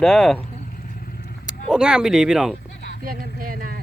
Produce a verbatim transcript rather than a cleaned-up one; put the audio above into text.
เด้อ โอ้งามอีหลีพี่น้อง เสียเงินแทนา